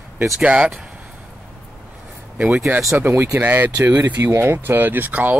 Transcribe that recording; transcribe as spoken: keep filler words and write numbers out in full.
It's got, and we can, that's something we can add to it if you want. Uh, just call.